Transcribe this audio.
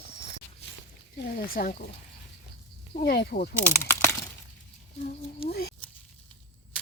จะสร้างกู ใหญ่โผดโผดเลย